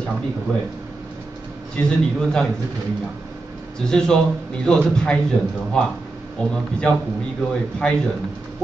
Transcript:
墙壁可不可以？其实理论上也是可以啊，只是说你如果是拍人的话，我们比较鼓励各位拍人。